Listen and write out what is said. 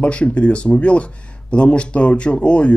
Большим перевесом у белых, потому что ой,